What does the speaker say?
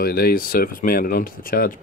LEDs surface mounted onto the charge.